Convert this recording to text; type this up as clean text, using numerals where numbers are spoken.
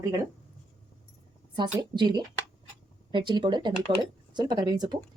ಸಾಸಿವೆ, ಜೀರಿಗೆ, red chilli powder, turmeric powder, ಸ್ವಲ್ಪ ಕರಿಬೇವಿನ ಸೊಪ್ಪು.